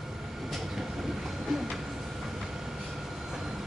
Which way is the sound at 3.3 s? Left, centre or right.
Centre.